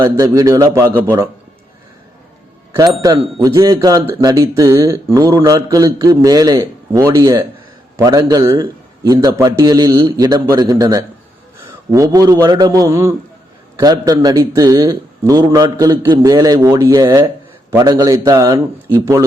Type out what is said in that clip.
இந்த வீடியோவில் பார்க்க போகிறோம். கேப்டன் விஜயகாந்த் நடித்து 100 நாட்களுக்கு மேலே ஓடிய படங்கள் இந்த பட்டியலில் இடம்பெறுகின்றன. ஒவ்வொரு வருடமும் கேப்டன் நடித்து 100 நாட்களுக்கு மேலே ஓடிய படங்களைத்தான் இப்பொழுது.